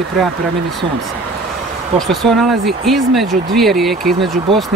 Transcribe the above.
Prema piramidi sunca. Pošto se on nalazi između dvije rijeke, između Bosne